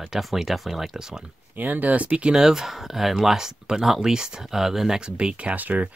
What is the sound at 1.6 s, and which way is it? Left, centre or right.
Speech, right.